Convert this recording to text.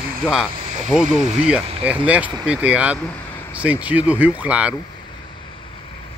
Da rodovia Ernesto Penteado, sentido Rio Claro.